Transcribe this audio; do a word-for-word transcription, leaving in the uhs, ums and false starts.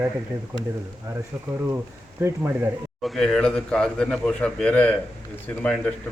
ತರಾಟೆಗೆ ತೆಗೆದುಕೊಂಡಿರೋದು. ಆರ್ ಅಶೋಕ್ ಅವರು ಟ್ವೀಟ್ ಮಾಡಿದ್ದಾರೆ. ಬಗ್ಗೆ ಹೇಳೋದಕ್ಕಾಗ್ದೇ ಬಹುಶಃ ಬೇರೆ ಸಿನಿಮಾ ಇಂಡಸ್ಟ್ರಿ.